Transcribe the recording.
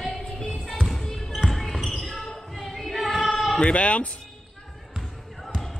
Rebound.